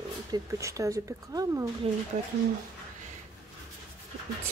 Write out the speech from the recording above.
Предпочитаю запекаемую глину, поэтому.